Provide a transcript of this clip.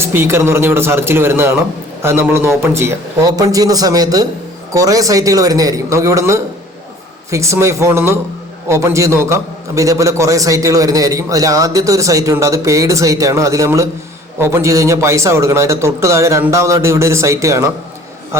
Speaker എന്ന് പറഞ്ഞ ഇവിടെ സെർച്ചിൽ വരുന്ന കാണാം. അത് നമ്മളൊന്ന് ഓപ്പൺ ചെയ്യാം. ഓപ്പൺ ചെയ്യുന്ന സമയത്ത് കുറേ സൈറ്റുകൾ വരുന്നതായിരിക്കും. നമുക്കിവിടെ നിന്ന് fix my phone ഒന്ന് ഓപ്പൺ ചെയ്ത് നോക്കാം. അപ്പോൾ ഇതേപോലെ കുറേ സൈറ്റുകൾ വരുന്നതായിരിക്കും. അതിൽ ആദ്യത്തെ ഒരു സൈറ്റ് ഉണ്ട്, അത് പെയ്ഡ് സൈറ്റാണ്. അതിൽ നമ്മൾ ഓപ്പൺ ചെയ്ത് കഴിഞ്ഞാൽ പൈസ കൊടുക്കണം. അതിന്റെ തൊട്ട് താഴെ രണ്ടാമതായിട്ട് ഇവിടെ ഒരു സൈറ്റ് കാണാം.